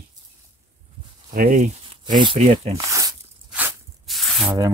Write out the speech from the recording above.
Trei prieteni avem.